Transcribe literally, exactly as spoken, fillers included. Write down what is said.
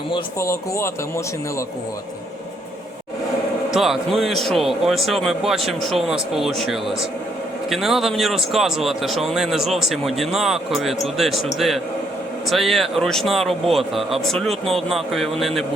Можеш полакувати, а можеш і не лакувати. Так, ну і що? Ось ми бачимо, що у нас вийшло. Тільки не треба мені розказувати, що вони не зовсім однакові, туди-сюди. Це є ручна робота, абсолютно однакові вони не будуть.